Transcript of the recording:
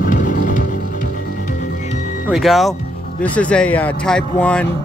Here we go. This is a Type 1.